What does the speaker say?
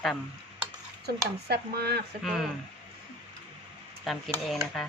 ตำ ส้มตำแซ่บมากแซ่บเวอร์ ตำกินเองนะคะ